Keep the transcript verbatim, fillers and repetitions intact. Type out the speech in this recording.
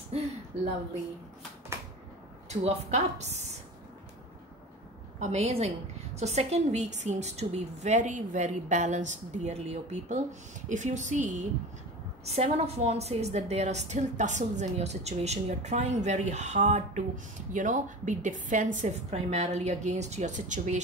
Lovely. Two of Cups. Amazing. So second week seems to be very, very balanced, dear Leo people. If you see, Seven of Wands says that there are still tussles in your situation. You're trying very hard to, you know, be defensive primarily against your situation.